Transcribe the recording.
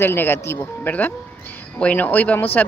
Del negativo, ¿verdad? Bueno, hoy vamos a